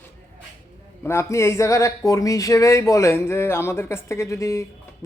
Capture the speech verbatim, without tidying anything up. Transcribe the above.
মানে আপনি এই জায়গার এক কর্মী হিসেবেই বলেন যে আমাদের কাছ থেকে যদি।